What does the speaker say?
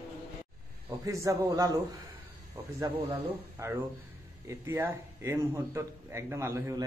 Office যাব ওলালোঁ আৰু এতিয়া এই মুহূৰ্তত একদম আলহী ওলাই।